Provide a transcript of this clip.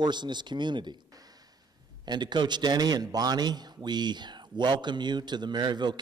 Force in his community. And to Coach Denny and Bonnie, we welcome you to the Maryville.